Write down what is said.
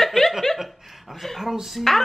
I was like, I don't see. I